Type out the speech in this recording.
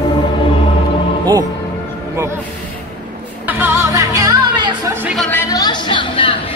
오, 뭐.